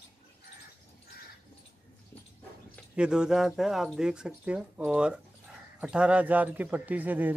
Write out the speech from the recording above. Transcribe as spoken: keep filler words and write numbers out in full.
ये दो दांत है, आप देख सकते हो, और अठारह हज़ार की पट्टी से दे।